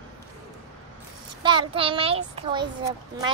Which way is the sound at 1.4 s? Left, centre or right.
Centre.